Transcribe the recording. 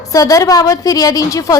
सदरबाबत फिर्यादींची.